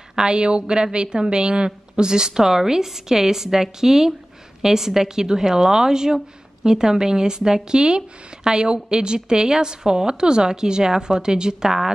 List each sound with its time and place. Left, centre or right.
0.1 s a woman's voice: right